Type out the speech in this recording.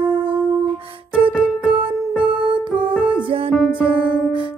Cho tim con no thỏa dạt dào.